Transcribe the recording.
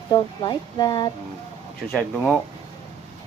Don't like that. Action siya dungo.